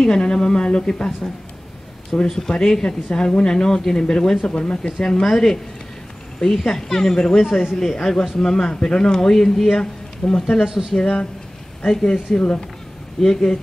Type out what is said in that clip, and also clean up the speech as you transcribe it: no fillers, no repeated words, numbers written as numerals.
Digan a la mamá lo que pasa sobre su pareja, quizás alguna no, tienen vergüenza, por más que sean madre o hijas, tienen vergüenza de decirle algo a su mamá, pero no, hoy en día, como está la sociedad, hay que decirlo y hay que